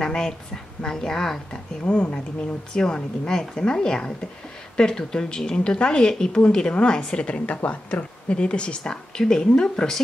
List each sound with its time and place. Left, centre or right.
0.0 s speech: centre
1.5 s speech: left
7.2 s speech: left